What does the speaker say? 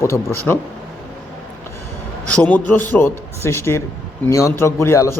প্রথম প্রশ্ন, সমুদ্র স্রোত সৃষ্টির নিয়ন্ত্রকগুলি আলোচনা।